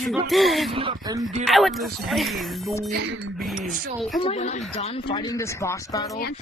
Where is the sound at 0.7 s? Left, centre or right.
Centre.